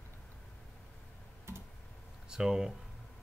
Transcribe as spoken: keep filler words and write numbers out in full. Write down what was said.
So.